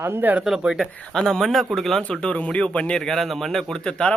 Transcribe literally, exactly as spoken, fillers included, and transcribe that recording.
அந்த இடத்துல போயிட்டு அந்த மண்ணை கொடுக்கலாம்னு சொல்லிட்டு ஒரு முடிவு பண்ணியிருக்காரு. அந்த மண்ணை கொடுத்து தர.